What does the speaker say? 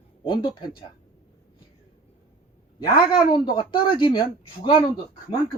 온도 편차. 야간 온도가 떨어지면 주간 온도 그만큼.